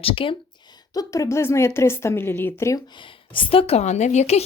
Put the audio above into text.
Тут приблизно є 300 мл, стакани, в яких